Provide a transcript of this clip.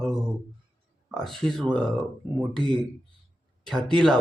हळूहळू अशीच मोठी ख्याती.